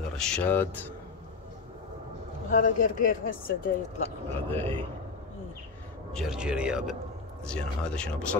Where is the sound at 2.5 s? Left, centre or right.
Left.